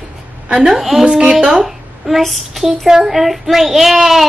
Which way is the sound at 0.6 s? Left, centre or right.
Centre.